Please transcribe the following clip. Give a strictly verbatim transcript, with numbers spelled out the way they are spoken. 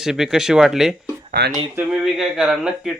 Recipe कशी वाटली आणि तुम्ही बी काय करा, नक्की.